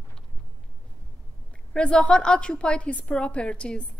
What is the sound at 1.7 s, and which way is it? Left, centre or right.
A woman's voice, centre.